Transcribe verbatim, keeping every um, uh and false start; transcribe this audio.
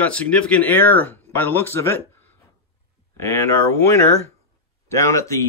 Got significant air by the looks of it. And our winner down at the